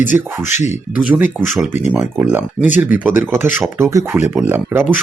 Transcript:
যে খুশি, দুজনেই কুশল বিনিময় করলাম। নিজের বিপদের কথা সবটা ওকে খুলে বললাম। রাবু।